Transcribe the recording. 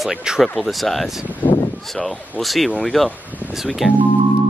It's like triple the size. So we'll see when we go this weekend.